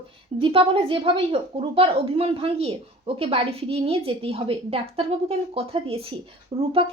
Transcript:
দীপা বলে, যেভাবেই হোক রূপার অভিমান ভাঙিয়ে ওকে বাড়ি ফিরিয়ে নিয়ে যেতেই হবে। ডাক্তারবাবুকে আমি কথা দিয়েছি রূপাকে।